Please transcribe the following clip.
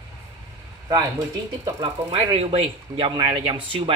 Rồi 19 tiếp tục là con máy Ryobi, dòng này là dòng siêu.